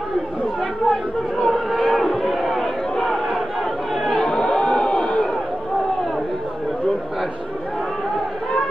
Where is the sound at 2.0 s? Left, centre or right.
Centre.